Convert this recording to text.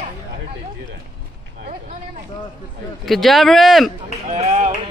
Good job, Rim.